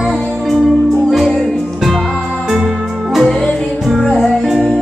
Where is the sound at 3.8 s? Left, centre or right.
Centre.